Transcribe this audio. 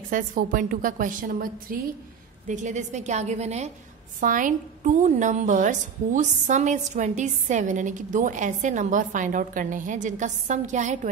Exercise 4.2 का question number 3 देख लेते हैं, इसमें क्या गिवन है। Find two numbers whose sum is 27, यानी कि दो ऐसे number find out करने हैं जिनका सम क्या है?